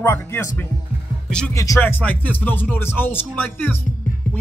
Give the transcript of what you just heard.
Rock against me. Because you get tracks like this. For those who know this old school like this, when